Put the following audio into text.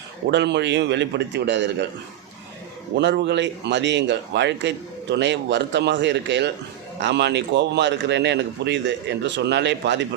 உடல் மொழியும் வெளிப்படுத்தி விடாதீர்கள். உணர்வுகளை மதியுங்கள். வாழ்க்கை துணை வருத்தமாக இருக்கையில், ஆமாம் நீ கோபமாக இருக்கிறேன்னு எனக்கு புரியுது என்று சொன்னாலே பாதி.